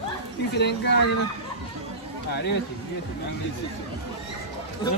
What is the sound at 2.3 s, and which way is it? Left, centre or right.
Speech, left.